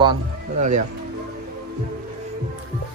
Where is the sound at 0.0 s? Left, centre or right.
Centre.